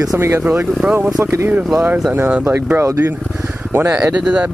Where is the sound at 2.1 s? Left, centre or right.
Right.